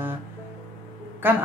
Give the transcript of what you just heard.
Kan.